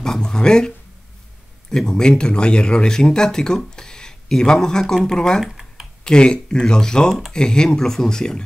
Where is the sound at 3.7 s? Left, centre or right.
Centre.